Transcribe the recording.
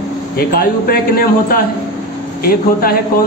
एक IUPAC name होता है, एक होता है कौन।